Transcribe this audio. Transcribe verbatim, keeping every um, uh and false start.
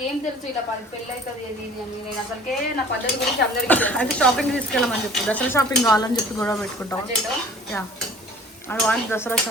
ఏం తెలుసు ఇలా ప- పెళ్ళి అవుతుంది అది ఇది అని. నేను అసలుకే నా పద్ధతి గురించి అందరికీ తెలుసు. అయితే షాపింగ్ తీసుకెళ్ళమని చెప్పు. దసరా షాపింగ్ కావాలని చెప్పి గొడవ పెట్టుకుంటాం. Urgent. Yeah, I want Dasara.